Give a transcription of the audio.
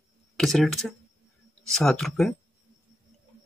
किस रेट से? 7 रुपये।